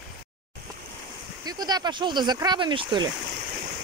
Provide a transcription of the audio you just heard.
Ты куда пошел-то, за крабами, что ли?